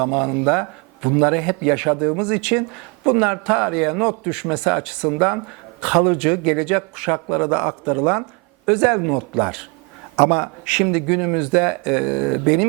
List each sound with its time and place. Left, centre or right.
0.0 s a man's voice: centre
7.5 s a man's voice: right
8.6 s a man's voice: centre
10.2 s a man's voice: right
10.8 s a man's voice: centre